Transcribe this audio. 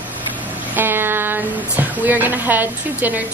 And we are gonna head to dinner.